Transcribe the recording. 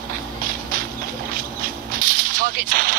Target.